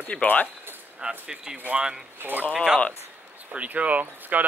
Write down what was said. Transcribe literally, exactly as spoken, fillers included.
What did you buy? Uh, fifty-one Ford pickup. Oh, It's pretty cool. It's got